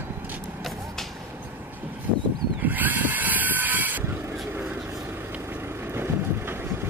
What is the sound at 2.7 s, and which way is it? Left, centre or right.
Vehicle, right.